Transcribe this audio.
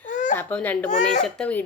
അപ്പം 2-3 ദിവസത്തെ വീഡിയോ.